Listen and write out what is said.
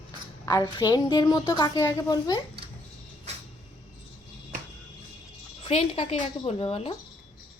আর ফ্রেন্ডদের মতো কাকে কাকে বলবে? ফ্রেন্ড কাকে কাকে বলবে বলো?